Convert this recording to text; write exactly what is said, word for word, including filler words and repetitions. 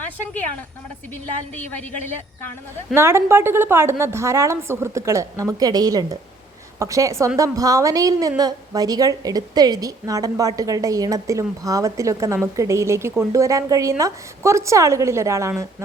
ആശങ്കയാണ് നമ്മുടെ സിബിൻ ലാലിന്റെ ഈ വരികളിൽ കാണുന്നത്. നാടൻപാട്ടുകൾ പാടുന്ന ധാരാളം സുഹൃത്തുക്കൾ നമുക്കിടയിലുണ്ട്. പക്ഷേ സ്വന്തം ഭാവനയിൽ നിന്ന് വരികൾ എടുത്തെഴുതി നാടൻപാട്ടുകളുടെ ഈണത്തിലും ഭാവത്തിലൊക്കെ നമുക്കിടയിലേക്ക് കൊണ്ടുവരാൻ കഴിയുന്ന കുറച്ച് ആളുകളിൽ ഒരാളാണ്.